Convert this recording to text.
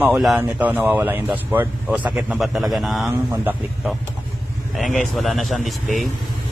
Maulan, ito nawawala yung dashboard. O sakit na ba talaga ng Honda Click to? Ayan guys, wala na siyang display.